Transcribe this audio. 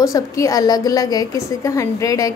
वो सबकी अलग अलग है, किसी का 100 है।